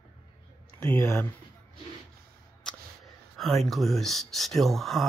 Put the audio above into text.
The hide glue is still hot.